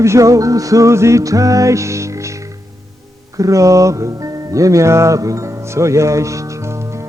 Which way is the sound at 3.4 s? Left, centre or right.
Right.